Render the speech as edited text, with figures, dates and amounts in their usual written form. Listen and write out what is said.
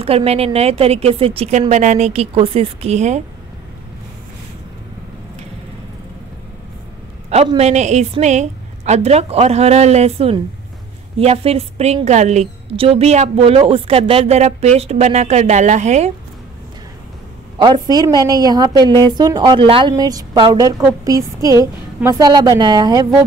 कर मैंने नए तरीके से चिकन बनाने की कोशिश की है। अब मैंने इसमें अदरक और हरा लहसुन या फिर स्प्रिंग गार्लिक जो भी आप बोलो उसका दरदरा पेस्ट बनाकर डाला है। और फिर मैंने यहाँ पे लहसुन और लाल मिर्च पाउडर को पीस के मसाला बनाया है, वो।